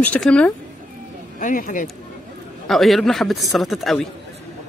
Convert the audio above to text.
مش تاكلي منها؟ اي حاجات. آه، هي لبنى حبت السلطات قوي.